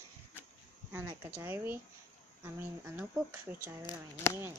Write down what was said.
And like a diary, I mean a notebook which I write my name and